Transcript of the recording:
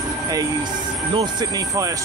A North Sydney Fire.